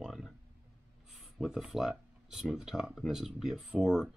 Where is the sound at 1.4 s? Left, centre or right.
Centre.